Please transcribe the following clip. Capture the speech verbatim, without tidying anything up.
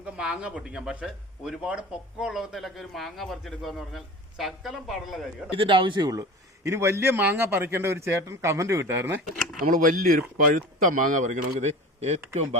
നമുക്ക് മാങ്ങ പൊട്ടിക്കാം. പക്ഷെ ഒരുപാട് പൊക്കമുള്ളതിലൊക്കെ ഒരു മാങ്ങ പറിച്ചെടുക്കുക എന്ന് പറഞ്ഞാൽ ശകലം പാടുള്ള കാര്യം ഇതിന്റെ ആവശ്യമുള്ളൂ. ഇനി വലിയ മാങ്ങ പറിക്കേണ്ട ഒരു ചേട്ടൻ കമന്റ് വിട്ടായിരുന്നേ. നമ്മൾ വലിയൊരു പഴുത്ത മാങ്ങ പറിക്കണമെങ്കിൽ ഇത് ഏറ്റവും.